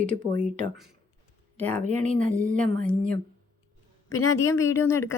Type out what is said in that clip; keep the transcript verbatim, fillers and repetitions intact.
പോയിട്ടോ. രാവിലെയാണെങ്കിൽ നല്ല മഞ്ഞും. പിന്നെ അധികം വീഡിയോ ഒന്നും എടുക്കാൻ.